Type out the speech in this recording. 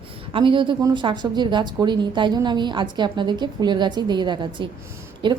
আমি যেহেতু কোনো শাকসবজির গাছ করিনি, তাই জন্য আমি আজকে আপনাদেরকে ফুলের গাছেই দিয়ে দেখাচ্ছি। এরকম।